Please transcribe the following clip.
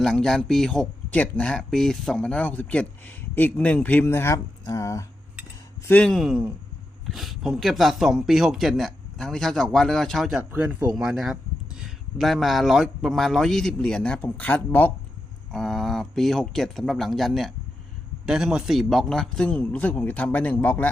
หลังยันปี 67 นะฮะปี 2567 อีกหนึ่งพิมพ์นะครับ ซึ่ง ผมเก็บสะสมปี 67 เนี่ย ทั้งที่เช่าจากวัดแล้วก็เช่าจากเพื่อนฝูงมานะครับ ได้มาร้อยประมาณ 120 เหรียญนะครับ ผมคัดบล็อก ปี 67สำหรับหลังยันเนี่ย ได้ทั้งหมด 4 บล็อกนะ ซึ่งรู้สึกผมจะทำไป 1 บล็อกแล้ว